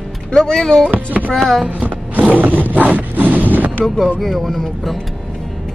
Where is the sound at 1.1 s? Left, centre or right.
Right.